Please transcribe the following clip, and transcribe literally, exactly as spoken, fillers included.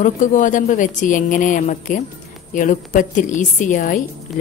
നുറുക്ക് ഗോതമ്പ് വെച്ച് എങ്ങനെ നമുക്ക് എളുപ്പത്തിൽ ഈസിയായി.